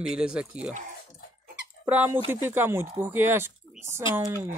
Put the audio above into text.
Vermelhas aqui, ó. Pra multiplicar muito, porque são